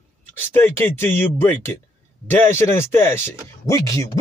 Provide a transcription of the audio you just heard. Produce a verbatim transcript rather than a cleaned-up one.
Stake it till you break it. Dash it and stash it. We get.